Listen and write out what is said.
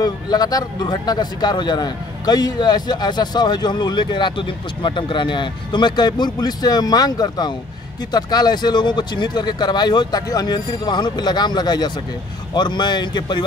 लगातार दुर्घटना का शिकार हो जा रहे हैं। कई ऐसा शव है जो हम लोग लेकर रातों दिन पोस्टमार्टम कराने आए हैं। तो मैं कैमूर पुलिस से मांग करता हूँ कि तत्काल ऐसे लोगों को चिन्हित करके कार्रवाई हो ताकि अनियंत्रित वाहनों पर लगाम लगाई जा सके। और मैं इनके परिवार।